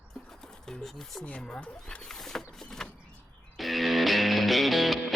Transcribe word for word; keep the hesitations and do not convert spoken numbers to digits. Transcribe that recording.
Tu już nic nie ma.